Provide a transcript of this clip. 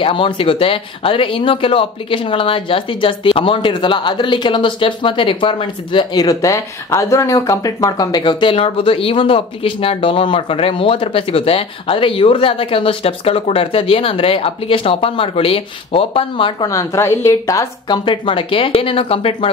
Amount ಸಿಗುತ್ತೆ. ಆದ್ರೆ ಇನ್ನು ಕೆಲವು ಅಪ್ಲಿಕೇಶನ್ ಗಳನ್ನ ಜಾಸ್ತಿ ಜಾಸ್ತಿ ಅಮೌಂಟ್ ಇರುತ್ತಲ್ಲ, ಅದರಲ್ಲಿ ಕೆಲವೊಂದು ಸ್ಟೆಪ್ಸ್ ಮತ್ತೆ ರಿಕ್ವೈರ್ಮೆಂಟ್ಸ್ ಇರುತ್ತೆ, ಅದನ್ನ ನೀವು ಕಂಪ್ಲೀಟ್ ಮಾಡ್ಕೊಬೇಕಾಗುತ್ತೆ. ಇಲ್ಲಿ ನೋಡಬಹುದು, ಈ ಒಂದು ಅಪ್ಲಿಕೇಶನ್ ಡೌನ್ಲೋಡ್ ಮಾಡ್ಕೊಂಡ್ರೆ 30 ರೂಪಾಯಿ ಸಿಗುತ್ತೆ. ಆದ್ರೆ ಇವ್ರದೇ ಆದ ಕೆಲವೊಂದು ಸ್ಟೆಪ್ಸ್ ಗಳು ಕೂಡ ಇರುತ್ತೆ. ಅದೇನಂದ್ರೆ ಅಪ್ಲಿಕೇಶನ್ ಓಪನ್ ಮಾಡ್ಕೊಳ್ಳಿ. ಓಪನ್ ಮಾಡ್ಕೊಂಡ ನಂತರ ಇಲ್ಲಿ ಟಾಸ್ಕ್ ಕಂಪ್ಲೀಟ್ ಮಾಡಕ್ಕೆ ಏನೇನೋ ಕಂಪ್ಲೀಟ್.